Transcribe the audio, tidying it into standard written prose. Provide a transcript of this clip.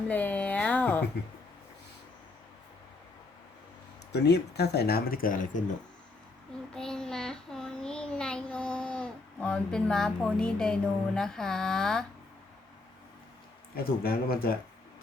แล้ว ตัวนี้ถ้าใส่น้ำมันจะเกิดอะไรขึ้นลูก มันเป็นมาโฮนี่ไนโน อ๋อมันเป็นม้าโพนี่ไดโนนะคะ ถ้าถูกน้ำแล้วมันจะ